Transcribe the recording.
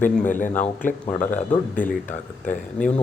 Bin ಮೇಲೆ ನಾವು click ಮಾಡಿದ್ರೆ ಅದು ಡಿಲೀಟ್ ಆಗುತ್ತೆ. ನೀವು.